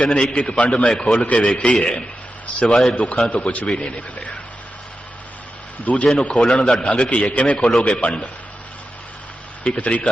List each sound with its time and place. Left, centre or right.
0.0 s a man's voice: left
0.9 s a man's voice: left
1.7 s a man's voice: centre
2.9 s a man's voice: left
5.8 s a man's voice: left
9.7 s a man's voice: left